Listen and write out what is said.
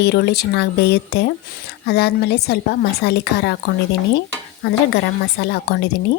ಈರುಳ್ಳಿ ಚೆನ್ನಾಗಿ ಬೇಯುತ್ತೆ. ಅದಾದಮೇಲೆ ಸ್ವಲ್ಪ ಮಸಾಲೆ ಖಾರ ಹಾಕ್ಕೊಂಡಿದ್ದೀನಿ, ಅಂದರೆ ಗರಂ ಮಸಾಲ ಹಾಕ್ಕೊಂಡಿದ್ದೀನಿ.